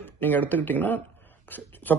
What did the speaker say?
நீங்கள் எடுத்துக்கிட்டிங்கன்னா.